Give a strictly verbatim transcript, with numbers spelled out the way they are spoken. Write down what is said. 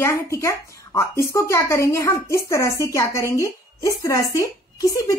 है, ठीक है। और इसको क्या करेंगे हम, इस तरह से क्या करेंगे, इस तरह से किसी भी।